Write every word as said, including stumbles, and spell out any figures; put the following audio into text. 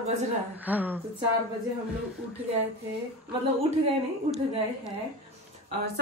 बज रहा है। हाँ। तो चार बजे हम लोग उठ गए थे, मतलब उठ गए नहीं, उठ गए हैं। और।